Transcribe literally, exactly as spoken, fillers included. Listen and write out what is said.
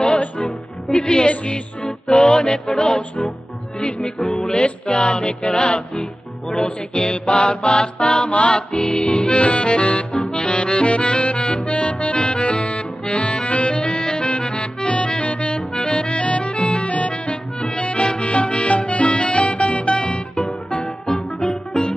Σου, την πίεση σου, τον νεφρό σου, στις μικρούλες κάνε κράτη, πρόσεχε μπάρμπα στα μάτι.